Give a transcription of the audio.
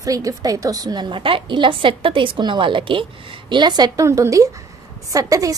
Free gift అయితే వస్తుందన్నమాట. ఇలా సెట్ తీసుకున్న వాళ్ళకి ఇలా సెట్ ఉంటుంది. సెట్.